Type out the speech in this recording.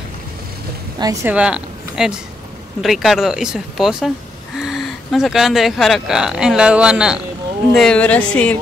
Ahí se va el Ricardo y su esposa. Nos acaban de dejar acá en la aduana de Brasil.